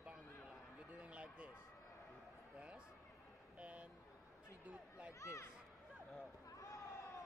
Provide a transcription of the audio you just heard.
Boundary line. You're doing like this. Yes? And she do like this. Yeah.